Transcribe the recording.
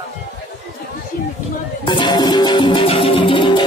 (no speech)